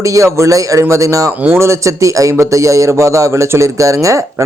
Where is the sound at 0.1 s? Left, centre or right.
Right.